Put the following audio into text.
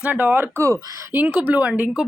Dark ink blue అండి, ink.